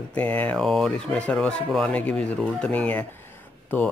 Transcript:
सकते हैं और इसमें सर्विस करवाने की भी ज़रूरत नहीं है। तो।